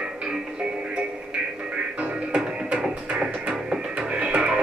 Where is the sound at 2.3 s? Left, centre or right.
Centre.